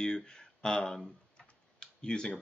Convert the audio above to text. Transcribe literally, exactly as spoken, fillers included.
Um, using a